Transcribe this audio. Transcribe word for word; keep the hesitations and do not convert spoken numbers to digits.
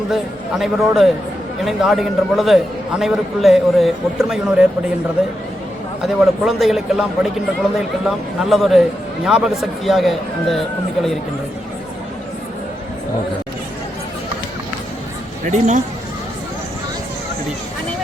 வந்து அனைவரோடு இணைந்து ஆடுகின்ற பொழுது அனைவருக்குள்ளே ஒரு ஒற்றுமை உணர்வு ஏற்படுகின்றது. அதேபோல் குழந்தைகளுக்கெல்லாம், படிக்கின்ற குழந்தைகளுக்கெல்லாம் நல்லதொரு ஞாபக சக்தியாக இந்த கும்மிக்கலை இருக்கின்றது. ஓகே. ரெடிமா? ரெடி.